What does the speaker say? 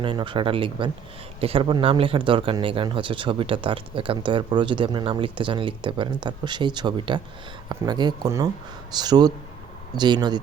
এই নকশাটা লিখবেন। লেখার পর নাম লেখার দরকার নেই, কারণ হচ্ছে ছবিটা তার একান্ত। এরপরেও যদি আপনি নাম লিখতে চান লিখতে পারেন। তারপর সেই ছবিটা আপনাকে কোনো স্রোত যেই নদী।